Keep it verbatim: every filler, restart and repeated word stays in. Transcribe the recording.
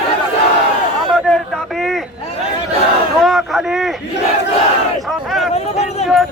আমাদের দাবি নোয়াখালী।